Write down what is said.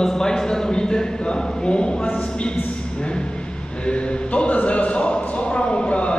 As bikes da Twitter, tá? Com as Speeds, né? Todas elas, só para